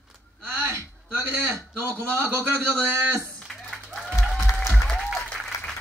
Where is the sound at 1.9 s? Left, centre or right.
Right.